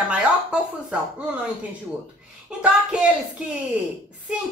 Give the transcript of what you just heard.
A maior confusão, um não entende o outro. Então, aqueles que se